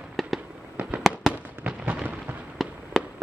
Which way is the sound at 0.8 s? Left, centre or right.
Right.